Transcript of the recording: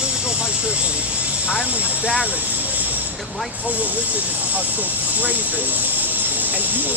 Political hyperbole. I'm embarrassed that my co-religionists are so craven, and you.